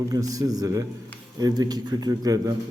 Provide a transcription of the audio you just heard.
Bugün sizlere evdeki kötülüklerden